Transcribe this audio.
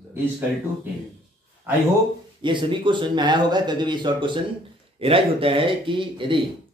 Is equal to 10। I hope ये सभी को समझ में आया होगा। कभी कभी short question arise होता है कि यदि।